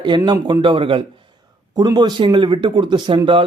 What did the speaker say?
எண்ணம் கொண்டவர்கள். குடும்ப விஷயங்களில் விட்டு கொடுத்து சென்றால்.